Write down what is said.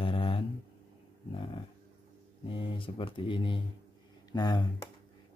Nah, ini seperti ini. Nah,